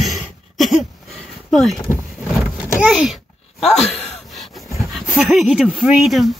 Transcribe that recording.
Right. Yay! Oh. Freedom, freedom.